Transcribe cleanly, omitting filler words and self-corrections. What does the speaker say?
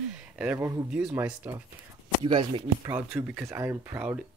And everyone who views my stuff, you guys make me proud too, because I am proud.